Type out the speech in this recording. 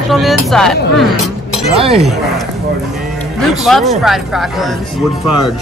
On the inside. Right. Luke loves fried cracklins. Wood-fired.